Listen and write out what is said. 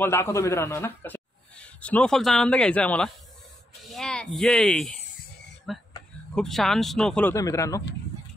तुम्हाला दाखवतो मित्रांनो ना, कसं स्नोफॉलचा आनंद घ्यायचा आहे मला. ये खूप छान स्नोफॉल होतोय मित्रांनो.